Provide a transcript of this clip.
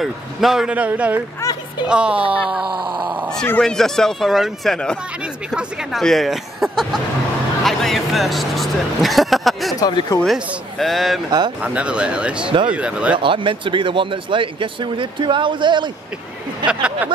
No, no, no, no. Oh. She wins herself her own tenner. I need to be cross again now. Yeah, yeah. I got here first, just to... What time do you call this? Huh? I'm never late, Ellis. No. Are you ever late? No, I'm meant to be the one that's late, and guess who was here 2 hours early?